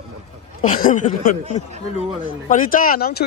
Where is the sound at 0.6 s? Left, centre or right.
Left.